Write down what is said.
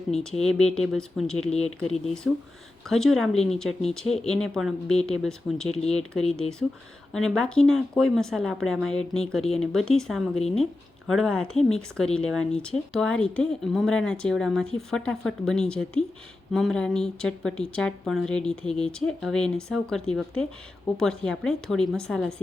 ચટણી છે એ 2 table spoon જેટલી add કરી દઈશું. ખજૂર આંબલીની ચટણી છે એને પણ 2 ટેબલ સ્પૂન જેટલી એડ કરી દઈશું અને બાકીના કોઈ મસાલા આપણે આમાં એડ નહીં કરીએ અને બધી સામગ્રીને હળવા હાથે મિક્સ કરી લેવાની છે. તો આ રીતે મમરાના ચેવડામાંથી ફટાફટ બની જતી મમરાની ચટપટી ચાટ પણ રેડી થઈ ગઈ છે. હવે એને સર્વ કરતી વખતે ઉપરથી આપણે થોડી મસાલા.